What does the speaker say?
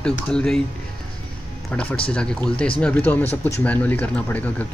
खुल गई, फटाफट से जाके खोलते हैं। इसमें अभी तो हमें सब कुछ मैनुअली करना पड़ेगा क्योंकि।